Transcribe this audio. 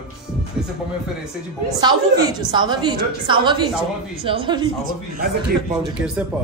Você pode me oferecer de boa. Salva o vídeo, salva vídeo, salva vídeo. Salva vídeo. Salva vídeo. Salva vídeo. Mas aqui, pão de queijo você pode.